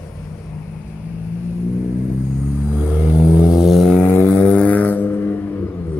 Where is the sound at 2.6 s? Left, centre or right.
Centre.